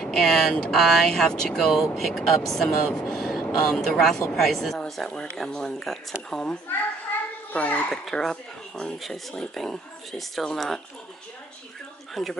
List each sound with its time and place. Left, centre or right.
0.0 s speech: centre
7.5 s a child's voice: left
8.0 s speech: centre
12.1 s speech: centre